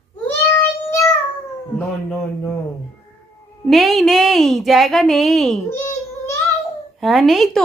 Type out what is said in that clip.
No no no. নেই নেই, জায়গা নেই। হ্যাঁ নেই তো।